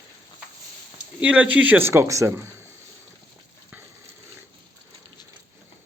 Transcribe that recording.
I lecicie z koksem.